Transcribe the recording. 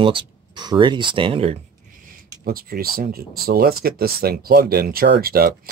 Looks pretty standard. Looks pretty standard. So let's get this thing plugged in, charged up.